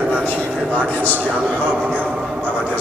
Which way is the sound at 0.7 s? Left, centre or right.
Right.